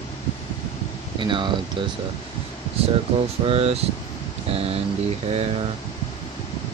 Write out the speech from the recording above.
You know, just a circle first, and the hair.